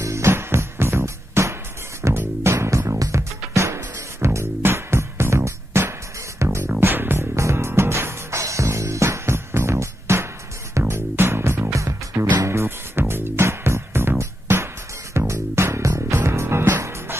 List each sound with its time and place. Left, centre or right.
0.0 s music: right
6.8 s music: right
7.3 s music: right
11.7 s music: right
12.4 s music: right